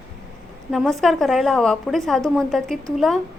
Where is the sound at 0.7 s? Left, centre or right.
Centre.